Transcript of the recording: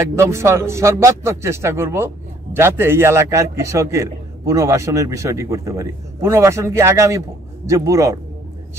একদম সর্বাত্মক চেষ্টা করব যাতে এই এলাকার কৃষকের পুনর্বাসনের বিষয়টি করতে পারি। পুনর্বাসন কি আগামী যে বুড়র।